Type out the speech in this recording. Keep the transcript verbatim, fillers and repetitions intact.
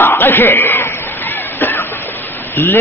လိုက်ခဲ့။